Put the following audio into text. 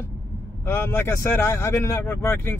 Like I said, I've been in network marketing